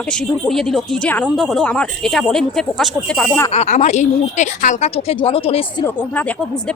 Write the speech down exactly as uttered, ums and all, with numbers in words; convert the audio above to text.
সিঁদুর পরিয়ে দিল। কি যে আনন্দ হলো আমার, এটা বলে মুখে প্রকাশ করতে পারবো না। আমার এই মুহূর্তে হালকা চোখে জলও চলে এসেছিল। তোমরা দেখো, বুঝতে।